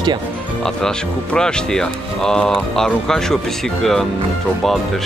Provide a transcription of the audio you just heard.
A tras și cu praștia, a aruncat și o pisică într-o baltă.